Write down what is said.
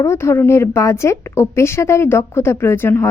ধরনের বাজেট ও পেশাদারি দক্ষতা প্রয়োজন হয়।